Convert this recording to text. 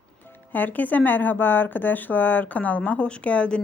Herkese merhaba arkadaşlar. Kanalıma hoş geldiniz.